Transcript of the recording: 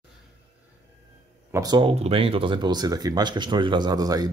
Olá pessoal, tudo bem? Estou trazendo para vocês aqui mais questões vazadas aí.